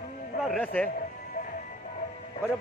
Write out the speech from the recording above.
पूरा रस है। पर।